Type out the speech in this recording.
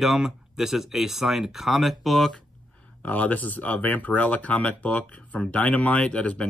This is a signed comic book. This is a Vampirella comic book from Dynamite that has been